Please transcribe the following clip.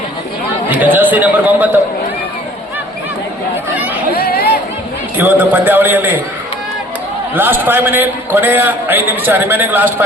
ಈಗ Jersey number 9. ಈ ಒಂದು ಪಂದ್ಯಾವಳಿಯಲ್ಲಿ ಲಾಸ್ಟ್ 5 ಮಿನಿಟ್, ಕೊನೆಯ 5 ನಿಮಿಷ, ರಿಮೈನಿಂಗ್ ಲಾಸ್ಟ್.